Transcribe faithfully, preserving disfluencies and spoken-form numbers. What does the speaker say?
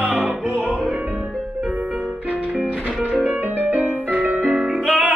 Тобой. Да.